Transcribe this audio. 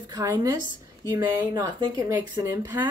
Kindness, you may not think it makes an impact.